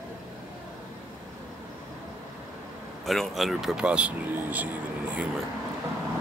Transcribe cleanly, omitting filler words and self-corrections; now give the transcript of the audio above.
I don't utter preposterosities even in humor.